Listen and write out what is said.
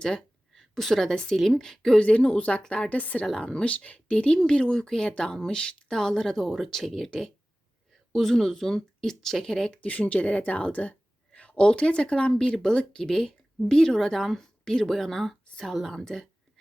Bu sırada Selim gözlerini uzaklarda sıralanmış, derin bir uykuya dalmış dağlara doğru çevirdi. Uzun uzun iç çekerek düşüncelere daldı. Oltaya takılan bir balık gibi bir oradan bir bu yana sallandı.